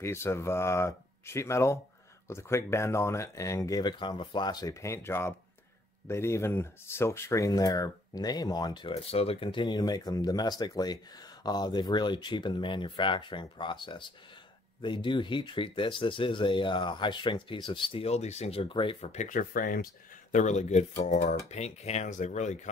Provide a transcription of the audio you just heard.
piece of sheet metal with a quick bend on it and gave it kind of a flashy paint job. They'd even silkscreen their name onto it. So they continue to make them domestically. They've really cheapened the manufacturing process. They do heat treat this. This is a high strength piece of steel. These things are great for picture frames. They're really good for paint cans. They really